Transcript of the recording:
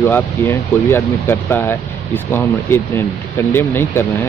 जो आप किए हैं, कोई भी आदमी करता है, इसको हम कंडेम नहीं कर रहे हैं।